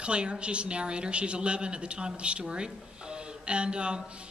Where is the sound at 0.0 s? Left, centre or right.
Right.